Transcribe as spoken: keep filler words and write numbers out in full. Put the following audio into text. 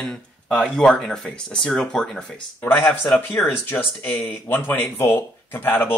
Uh, U A R T interface, a serial port interface. What I have set up here is just a one point eight volt compatible